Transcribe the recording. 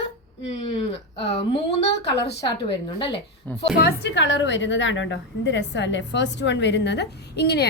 മൂന്ന് colour chart വരുന്നുണ്ട് അല്ലേ? ഫസ്റ്റ് കളർ വരുന്നതാണ് കേട്ടോ, എന്ത് രസമല്ലേ? ഫസ്റ്റ് വൺ വരുന്നത് ഇങ്ങനെയാണ്.